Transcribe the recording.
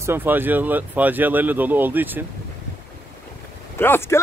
Facialarıyla dolu olduğu için. Rastgele.